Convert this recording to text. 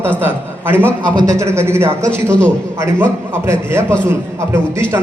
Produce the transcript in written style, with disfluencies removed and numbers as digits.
असतात आणि मग आपण त्याच्याकडे कधी कधी आकर्षित होतो आणि मग आपल्या ध्येयापासून, आपल्या उद्दिष्टांपासून.